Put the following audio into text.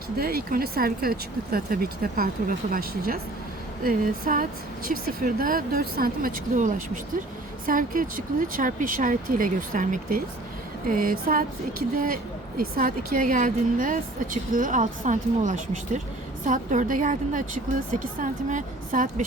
De ilk önce servikal açıklıkla tabii ki de partografa başlayacağız. Saat 00'da 4 santim açıklığa ulaşmıştır. Servikal açıklığı çarpı işaretiyle göstermekteyiz. Saat 2'ye geldiğinde açıklığı 6 santime ulaşmıştır. Saat 4'e geldiğinde açıklığı 8 santime, saat 5'e